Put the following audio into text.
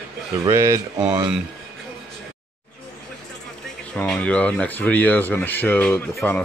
The red on. So y'all, next video is going to show the final